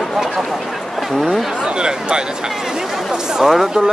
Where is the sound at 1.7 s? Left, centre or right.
Right.